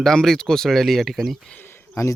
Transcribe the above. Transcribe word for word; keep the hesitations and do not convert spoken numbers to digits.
डांबरीच कोसळलेली या ठिकाणी आणि.